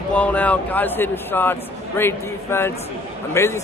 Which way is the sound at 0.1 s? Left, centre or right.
Centre.